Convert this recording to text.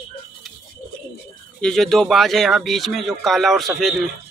ये जो दो बाज है यहाँ बीच में, जो काला और सफ़ेद में।